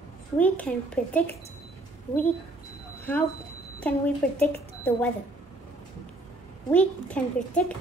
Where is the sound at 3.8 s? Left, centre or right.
Centre.